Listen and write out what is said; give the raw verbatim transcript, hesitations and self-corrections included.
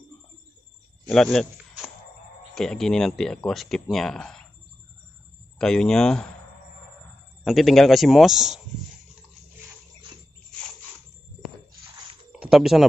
Lihat, lihat. Kayak gini nanti aquascape-nya. Kayunya nanti tinggal kasih mos. Tetap di sana.